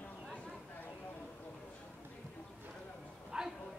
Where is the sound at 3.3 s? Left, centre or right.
Centre.